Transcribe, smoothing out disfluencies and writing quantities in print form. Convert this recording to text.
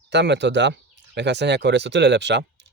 Ta metoda wysadzenia kory jest o tyle lepsza,